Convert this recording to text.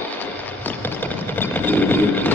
(no speech)